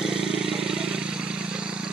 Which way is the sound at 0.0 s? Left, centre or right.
Centre.